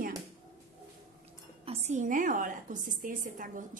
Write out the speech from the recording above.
Assim, né? Olha, a consistência tá de